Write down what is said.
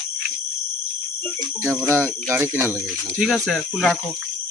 এটা আমরা গাড়ি কিনা লাগে। ঠিক আছে, এখন রাখো।